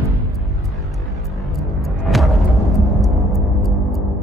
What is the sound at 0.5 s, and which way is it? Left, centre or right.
Music, centre.